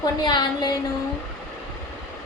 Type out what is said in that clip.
కొన్ని ఆన్లైను.